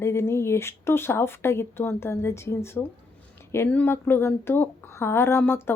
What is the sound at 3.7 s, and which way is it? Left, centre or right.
Speech, left.